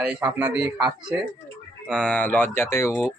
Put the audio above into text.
এই স্বপ্না দিয়ে খাচ্ছে, লজ্জাতে ও।